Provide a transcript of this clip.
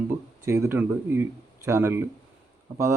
ചെയ്തിട്ടുണ്ട് ഈ ചാനലിൽ. അപ്പോൾ അത്.